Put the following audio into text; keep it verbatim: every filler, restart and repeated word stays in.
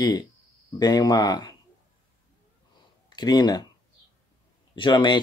Aqui vem uma crina, geralmente.